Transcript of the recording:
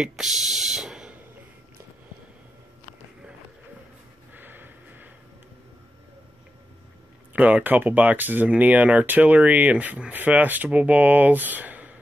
A couple boxes of Neon Artillery and Festival Balls.